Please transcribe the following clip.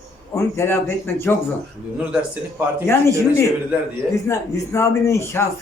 Onu telafi etmek çok zor. Nur dersini parti Yani şimdi çevirdiler diye. Hüsnü abinin şahsı.